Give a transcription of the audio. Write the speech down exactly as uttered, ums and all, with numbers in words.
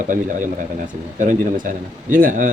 Pamilya kayo mararanasan niyo. Pero hindi naman sana na. Yun nga, ah,